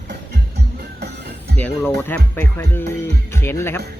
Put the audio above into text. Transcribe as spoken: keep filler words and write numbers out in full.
เสียงโลแทบไม่ค่อยได้เข็นเลยครับ